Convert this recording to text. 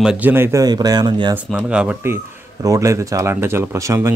మధ్యన అయితే ఈ ప్రయాణం చేస్తున్నాను కాబట్టి రోడ్లు అయితే చాలా అంటే చాలా ప్రశాంతంగా.